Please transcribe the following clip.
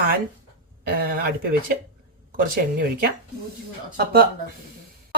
Pan അടുപ്പിൽ വെച്ച് കുറച്ച് എണ്ണ ഒഴിക്കാം. അപ്പോൾ.